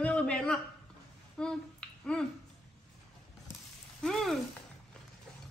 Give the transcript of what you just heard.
Ini lebih enak.